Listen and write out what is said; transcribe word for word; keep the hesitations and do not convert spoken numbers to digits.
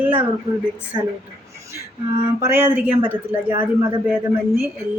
എല്ലാവർക്കും ഒരു big salute. പറയാതിരിക്കാൻ പറ്റത്തില്ല, ജാതി മത ഭേദമന്യേ.